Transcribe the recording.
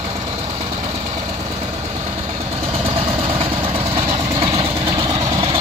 (no speech)